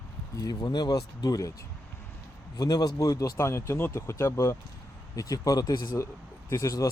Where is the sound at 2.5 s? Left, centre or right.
Left.